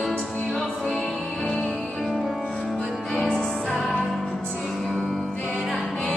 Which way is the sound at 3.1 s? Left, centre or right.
Centre.